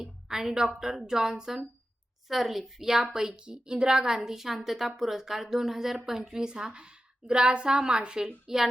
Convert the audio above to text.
आणि doctor Johnson सरलीफ यापैकी इंदिरा गांधी शांतता पुरस्कार 2025 हा ग्रासा माशेल यांना.